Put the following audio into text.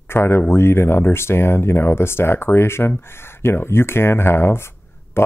try to read and understand, you know, the stat creation. You know, you can have.